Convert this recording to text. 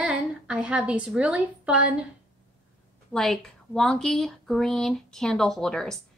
Then I have these really fun, like wonky green candle holders.